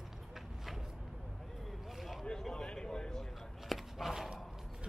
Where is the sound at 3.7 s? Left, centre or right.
Centre.